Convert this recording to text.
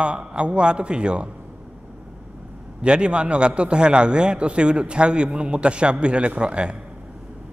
Awal tu piyo. Jadi makno kato Tuhe lare, tok soh duk cari mutasyabih dale Quran.